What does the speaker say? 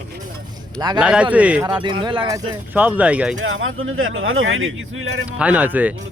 লাগাইছে। সারাদিন ধরে লাগাইছে। সব জায়গায়। আমার জন্য তো এত ভালো হয়নি। ফাইন আছে।